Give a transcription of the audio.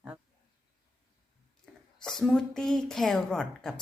สมูทตี้แครอทกับ